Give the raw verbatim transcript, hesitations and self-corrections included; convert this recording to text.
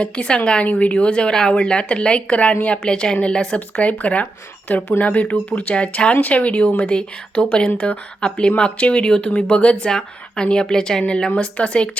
नक्की सांगा आणि व्हिडिओ जर आवडला तर लाईक करा आणि आपल्या चॅनलला सबस्क्राईब करा. तर पुन्हा भेटू पुढच्या छानशा व्हिडिओमध्ये. तोपर्यंत आपले मागचे व्हिडिओ तुम्ही बघत जा आणि आपल्या चॅनलला मस्त असं एक.